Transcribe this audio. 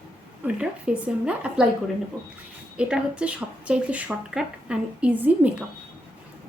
ওটা ফেসে আমরা অ্যাপ্লাই করে নেব। এটা হচ্ছে সবচাইতে shortcut and easy makeup.